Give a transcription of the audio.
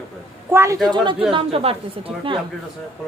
কোয়ালিটির জন্য একটু দামটা বাড়তেছে, ঠিক না? আপডেট আছে।